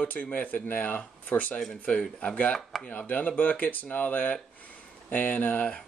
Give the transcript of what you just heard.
Go-to method now for saving food. I've got, you know, I've done the buckets and all that, and